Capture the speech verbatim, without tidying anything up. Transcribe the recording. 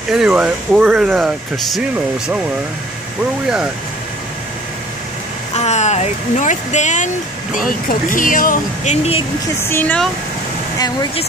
Anyway, we're in a casino somewhere. Where are we at? Uh, North Bend, the North Coquille Indian Casino, and we're just